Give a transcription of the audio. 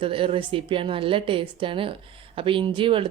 റെസിപ്പിയാണ്, നല്ല ടേസ്റ്റാണ്. അപ്പോൾ ഇഞ്ചി